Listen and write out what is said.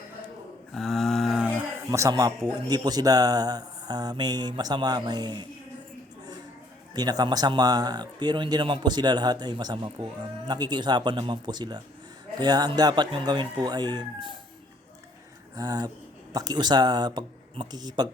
Masama po. Hindi po sila may masama, may pinakamasama, pero hindi naman po sila lahat ay masama po. Nakikiusapan naman po sila. Kaya ang dapat nyong gawin po ay makikipag.